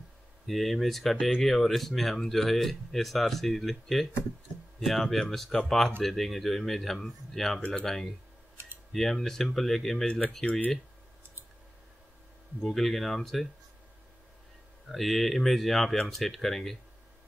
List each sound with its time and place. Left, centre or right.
0.5 s speech: centre
8.6 s typing: right
8.9 s speech: centre
12.7 s speech: centre
14.9 s speech: centre